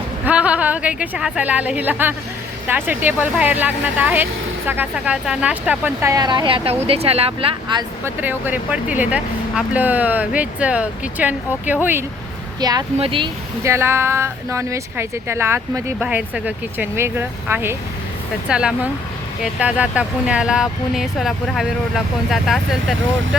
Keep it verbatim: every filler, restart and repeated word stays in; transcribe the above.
हा हा हा काही कशी हसायला आलं हिला. तर असे टेबल बाहेर लागणार आहेत. सकाळ सकाळचा नाश्ता पण तयार आहे. आता उद्याच्याला आपला आज पत्रे वगैरे पडतील तर आपलं veg kitchen okay होईल की आतमध्ये ज्याला नॉनव्हेज खायचे त्याला आतमध्ये, बाहेर सगळं किचन वेगळं आहे. तर चला मग, येता जाता पुण्याला, पुणे सोलापूर हायवे रोडला कोण जात असेल तर रोड.